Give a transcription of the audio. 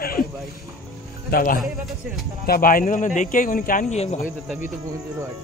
Bye. तब भाई ने तो मैं देख के ही क्या नहीं किया। वही तो, तभी तो पहुंच रहा।